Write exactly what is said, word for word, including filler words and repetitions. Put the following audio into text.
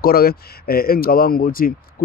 Kodwa-ke eh, engicabanga ukuthi.